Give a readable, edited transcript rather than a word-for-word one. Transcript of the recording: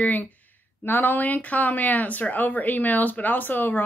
Not only in comments or over emails, but also over